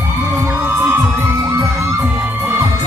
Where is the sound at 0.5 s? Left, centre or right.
Right.